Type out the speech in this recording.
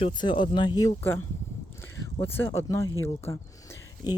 Це одна гілка. Оце одна гілка. І